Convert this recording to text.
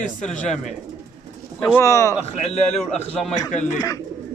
يسر الجميع. الأخ العلالي والأخ جامايكا اللي.